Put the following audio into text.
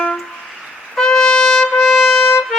(no speech)